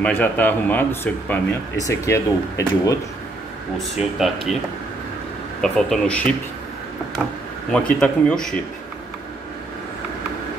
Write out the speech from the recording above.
Mas já tá arrumado o seu equipamento. Esse aqui é de outro. O seu tá aqui. Tá faltando o chip. Um aqui tá com o meu chip.